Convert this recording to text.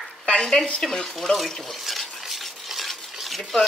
Condensed milk കൂടെ ഒഴിച്ചു കൊടുക്കും. ഇതിപ്പോൾ